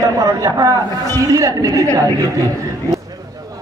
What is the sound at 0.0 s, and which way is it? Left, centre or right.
A man's voice, right.